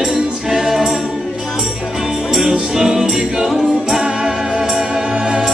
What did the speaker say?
Hell will slowly go by.